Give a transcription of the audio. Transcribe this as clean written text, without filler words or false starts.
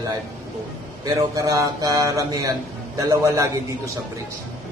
lifeboat. Pero karamihan, dalawa lagi dito sa bridge.